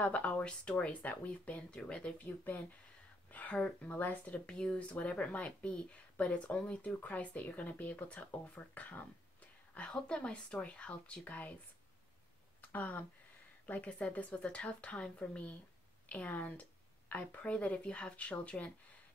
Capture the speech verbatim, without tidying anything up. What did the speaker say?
Have our stories that we've been through, whether if you've been hurt, molested, abused, whatever it might be, but it's only through Christ that you're gonna be able to overcome. I hope that my story helped you guys. Um, like I said, this was a tough time for me, and I pray that if you have children,